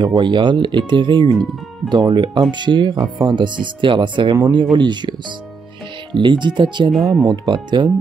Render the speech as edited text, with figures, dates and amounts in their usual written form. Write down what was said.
Royale était réunie dans le Hampshire afin d'assister à la cérémonie religieuse. Lady Tatiana Mountbatten